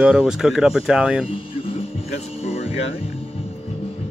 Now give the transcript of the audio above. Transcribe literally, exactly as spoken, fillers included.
Yoda was cooking up Italian. You got some organic?